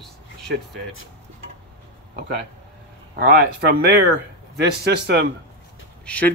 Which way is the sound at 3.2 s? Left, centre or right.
Right.